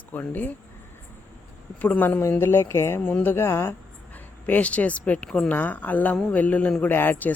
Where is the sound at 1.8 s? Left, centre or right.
Left.